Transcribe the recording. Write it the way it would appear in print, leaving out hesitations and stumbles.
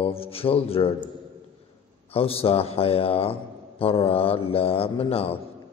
Of children. ئەو ساحەیە پڕە لە مناڵ.